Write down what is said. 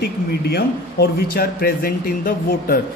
Medium or which are present in the water.